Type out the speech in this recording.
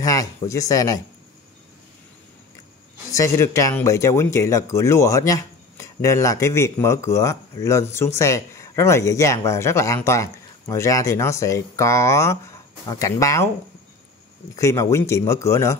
Hai của chiếc xe này. Xe sẽ được trang bị cho quý anh chị là cửa lùa hết nhé. Nên là cái việc mở cửa lên xuống xe rất là dễ dàng và rất là an toàn. Ngoài ra thì nó sẽ có cảnh báo khi mà quý anh chị mở cửa nữa.